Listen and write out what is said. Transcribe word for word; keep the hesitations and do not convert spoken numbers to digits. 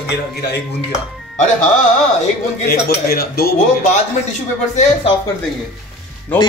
गिरा गिरा एक बूंद गिरा। अरे हाँ हाँ एक बूंद गिर सकता है, एक बूंद गिरा, दो बूंद गिरा। वो बाद में टिश्यू पेपर से साफ कर देंगे। नो।